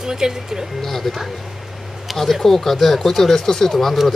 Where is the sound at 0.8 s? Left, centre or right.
Centre.